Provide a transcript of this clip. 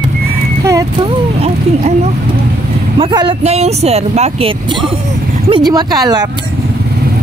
Eto, ating ano. Makalat ngayon, sir. Bakit? Medyo makalat.